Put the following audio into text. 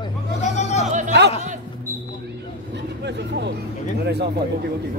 Out. No, it's not fault. Okay.